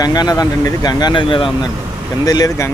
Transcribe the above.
గంగానది అంటండి, ఇది గంగానది మీద ఉందండి. కింద వెళ్ళేది గంగా.